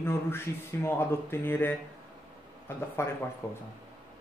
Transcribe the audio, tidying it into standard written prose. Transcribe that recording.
Non riuscissimo ad ottenere, ad fare qualcosa.